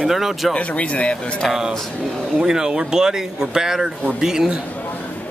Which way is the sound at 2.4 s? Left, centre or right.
Centre.